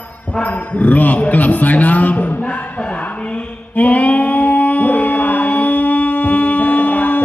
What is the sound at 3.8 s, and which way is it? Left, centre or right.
Singing, left.